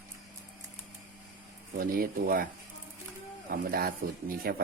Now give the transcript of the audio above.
ตัวนี้ตัว ธรรมดาสุดมีแค่ไฟ